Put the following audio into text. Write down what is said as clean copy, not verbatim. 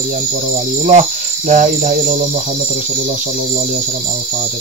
Kalian para waliullah. La ilaha illallah Muhammad Rasulullah sallallahu alaihi wasallam. Al-Fatihah.